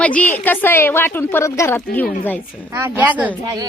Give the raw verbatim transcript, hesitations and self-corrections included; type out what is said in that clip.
म्हणजे कसं आहे, वाटून परत घरात घेऊन जायचं. हा, घ्या ग, घ्या.